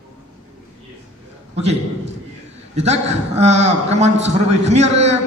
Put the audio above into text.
Окей. Итак, команда «Цифровые кхмеры».